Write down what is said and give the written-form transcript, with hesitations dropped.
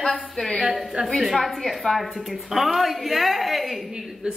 Us three. We tried to get 5 tickets. Oh, yay!